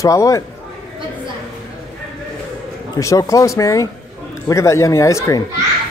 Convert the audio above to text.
Swallow it. You're so close, Mary. Look at that yummy ice cream.